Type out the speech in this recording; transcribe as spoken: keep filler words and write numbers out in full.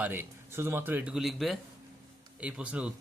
পারে। শুধুমাত্র এটুকু লিখবে এই প্রশ্নের।